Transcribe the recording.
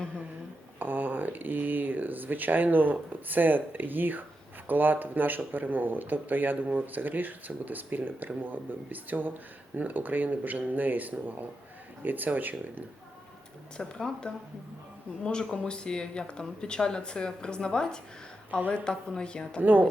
І, звичайно, це їх вклад в нашу перемогу. Тобто, я думаю, взагалі, що це буде спільна перемога, бо без цього України б вже не існувало. І це очевидно. Це правда. Може, комусь і як там печально це признавати, але так воно є. Так Ну, воно.